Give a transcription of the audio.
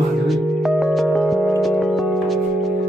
आ गया भाई।